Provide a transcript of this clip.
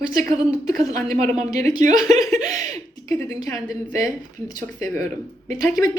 Hoşça kalın, mutlu kalın. Annemi aramam gerekiyor. Dikkat edin kendinize. Hepinizi çok seviyorum. Ve takip etmeyi